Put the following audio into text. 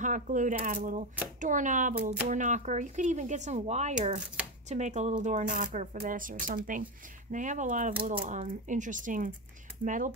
Hot glue to add a little doorknob, a little door knocker. You could even get some wire to make a little door knocker for this or something. And I have a lot of little interesting metal.